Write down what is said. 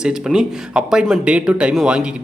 Message பண்ணி appointment date டைமும் வாங்கிக்கிட்டு.